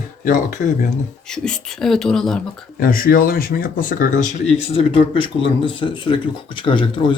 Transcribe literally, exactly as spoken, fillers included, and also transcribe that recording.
Yağ akıyor ya bir yandan. Şu üst. Evet, oralar bak. Yani şu yağlama işlemi yapmazsak arkadaşlar ilk size bir dört beş kullanımda size sürekli bir koku çıkaracaktır. O yüzden